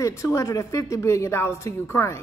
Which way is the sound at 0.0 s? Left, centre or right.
Left.